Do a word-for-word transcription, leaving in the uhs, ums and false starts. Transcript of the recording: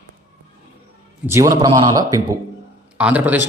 జీవన ప్రమాణాల పెంపు. ఆంధ్రప్రదేశ్.